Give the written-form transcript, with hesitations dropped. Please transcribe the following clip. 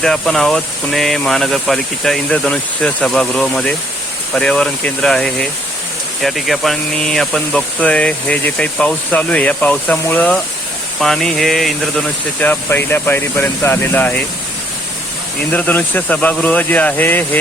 आपण आहोत पुणे महानगरपालिकेच्या इंद्रधनुष्य सभागृहामध्ये. पर्यावरण केंद्र आहे हे. या ठिकाणी आपण बघतोय, हे जे काही पाऊस चालू आहे, या पावसामुळं पाणी हे इंद्रधनुष्याच्या पहिल्या पायरीपर्यंत आलेलं आहे. इंद्रधनुष्य सभागृह जे आहे हे.